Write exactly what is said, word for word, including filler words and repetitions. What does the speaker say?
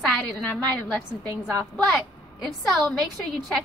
Excited, and I might have left some things off, but if so, make sure you check.